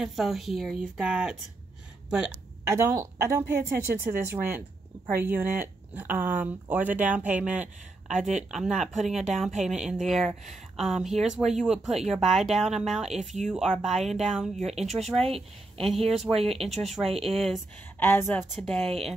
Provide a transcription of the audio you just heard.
Info here you've got, but I don't pay attention to this rent per unit or the down payment. I'm not putting a down payment in there. Here's where you would put your buy down amount if you are buying down your interest rate, and here's where your interest rate is as of today.